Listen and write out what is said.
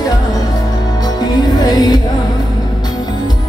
Y reía.